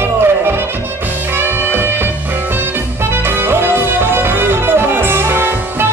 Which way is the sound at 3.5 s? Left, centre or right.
Right.